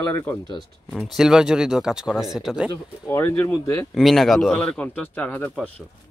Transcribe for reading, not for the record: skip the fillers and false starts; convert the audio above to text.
কালারের contrast, silver জরি দিয়ে কাজ করা আছে এটাতে। অরেঞ্জের মধ্যে মিনা গাদোয়াল কালারের কন্ট্রাস্ট 4500।